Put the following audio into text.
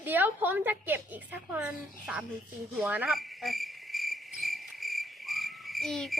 เดี๋ยวผมจะเก็บอีกสักประมาณ3-4หัวนะครับ อีก